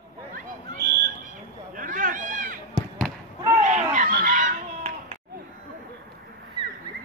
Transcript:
Yerden.